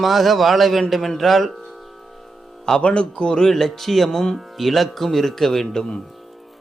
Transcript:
வாழ வேண்டுமென்றால் அவனுக்கு ஒரு லட்சியமும் இலக்கும் இருக்க வேண்டும்.